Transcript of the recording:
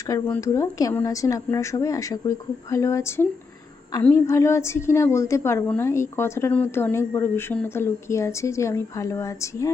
নমস্কার বন্ধুরা, কেমন আছেন আপনারা সবাই? আশা করি খুব ভালো আছেন। আমি ভালো আছি কিনা বলতে পারবো না, এই কথাটার মধ্যে অনেক বড় বিষণ্ণতা লুকিয়ে আছে যে আমি ভালো আছি। হ্যাঁ।